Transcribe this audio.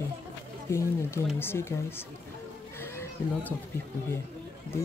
Paying again, you see guys, a lot of people here.